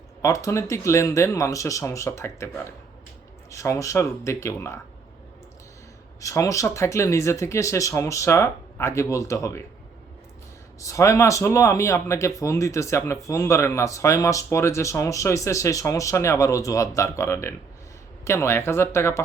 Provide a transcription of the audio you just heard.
অর্থনৈতিক লেনদেন মানুষের সমস্যা থাকতে পারে, সমস্যার ঊর্ধ্বে কেউ না। সমস্যা থাকলে নিজে থেকে সে সমস্যা আগে বলতে হবে। 6 মাস হলো আমি আপনাকে ফোন দিতেছি, আপনি ফোন ধরেন না। 6 মাস পরে যে সমস্যা হয়েছে সেই সমস্যা নিয়ে আবার অজুহাত দাঁড় করালেন কেন? 1000 টাকা।